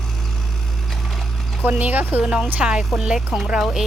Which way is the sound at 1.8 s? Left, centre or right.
Right.